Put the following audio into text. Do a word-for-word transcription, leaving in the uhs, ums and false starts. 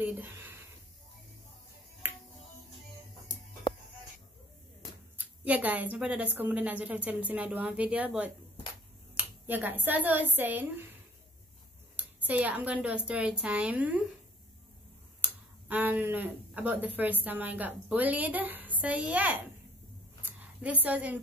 Yeah guys, my brother just come in and I tell him I do one video, but yeah guys, so as I was saying, so yeah, I'm gonna do a story time and about the first time I got bullied. So yeah, this was in